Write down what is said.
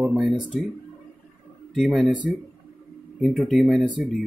Minus t, t minus u into t minus u du.